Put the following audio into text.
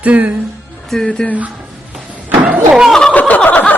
든, 드든.